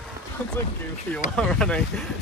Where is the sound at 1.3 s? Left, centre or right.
Centre.